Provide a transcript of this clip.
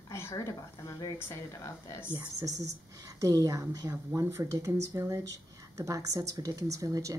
I heard about them. I'm very excited about this. Yes, they have one for Dickens Village, the box sets for Dickens Village.